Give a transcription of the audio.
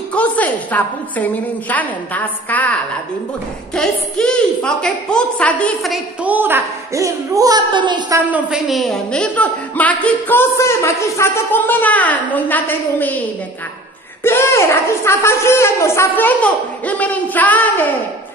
Cos'è sta puzza di milinciani nta scala? Che schifo, che puzza di frittura! I ruobi mi stanno finennu, ma chi cos'è? Ma chi state cumbinannu, jurnata di duminica? Piera, chi sta facennu? Sta friennu i milinciani?